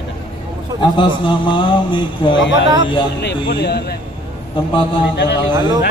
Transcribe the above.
Atas nama Mega Marianti, tempat tanggal lahir.